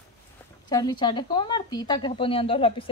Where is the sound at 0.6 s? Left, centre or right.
Centre.